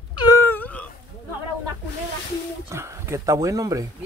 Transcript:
No habrá una culebra aquí, mucha. Que está bueno, hombre.